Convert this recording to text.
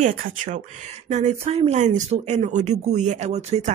Yɛka kyerɛw na ne timeline so ɛna ɔde guiɛ ɛwɔ Twitter.